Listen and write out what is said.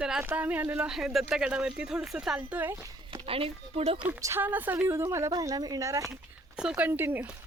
तर आता आम्ही आलेलो आहे दत्तगडावरती, थोडंसं चालतोय आणि पुढं खूप छान असा व्ह्यू तुम्हाला पाहायला मिळणार आहे. So continue.